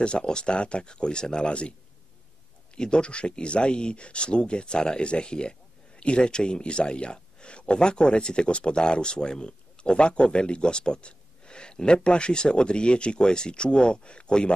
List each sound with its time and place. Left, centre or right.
0.0 s speech: left
2.7 s speech: left